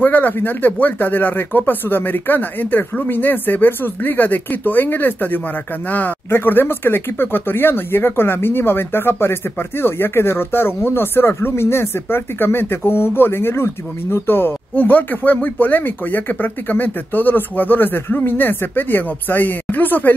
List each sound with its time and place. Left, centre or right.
0.0 s speech: left